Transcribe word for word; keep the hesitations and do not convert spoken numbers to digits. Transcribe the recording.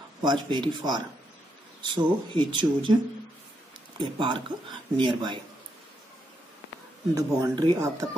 was very far, so he chose a park nearby. The boundary of the